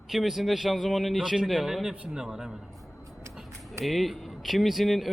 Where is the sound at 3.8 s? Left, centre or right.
Centre.